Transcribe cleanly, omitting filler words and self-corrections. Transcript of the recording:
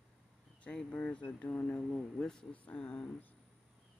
The jaybirds are doing their little whistle sounds.